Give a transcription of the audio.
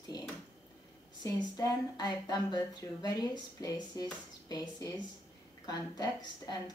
Since then, I've tumbled through various places, spaces, contexts and